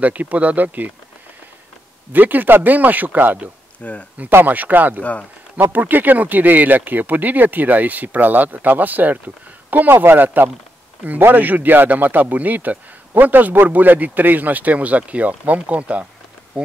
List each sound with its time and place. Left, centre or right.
0.0 s a man's voice: right
2.1 s a man's voice: right
3.8 s speech: left
4.5 s a man's voice: right